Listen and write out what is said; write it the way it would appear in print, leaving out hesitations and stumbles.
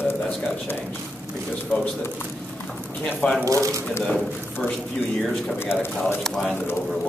That's got to change, because folks that can't find work in the first few years coming out of college find that over a